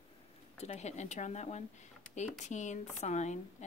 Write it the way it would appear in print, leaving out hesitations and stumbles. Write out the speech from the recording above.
Did I hit enter on that one? 18 sine.